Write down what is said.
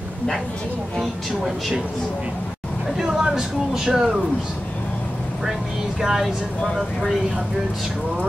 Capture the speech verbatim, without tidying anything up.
nineteen feet two inches. I do a lot of school shows. Bring these guys in front of three hundred.